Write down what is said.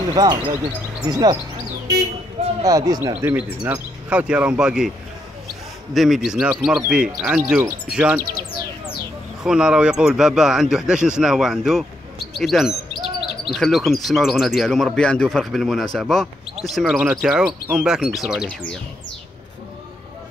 20 ولا 19، 19 2019. خاوتي راهم باقي 2019، مربي عنده jeune. خونا راهو يقول بابا عنده 11 سنة هو عنده. إذا نخلوكم تسمعوا الغنى ديالو، مربي عنده فرخ بالمناسبة، تسمعوا الغنى تاعو ومن بعد نقصروا عليه شوية.